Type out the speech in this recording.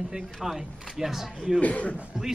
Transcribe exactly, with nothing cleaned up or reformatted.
I think. Hi. Yes, you. Please.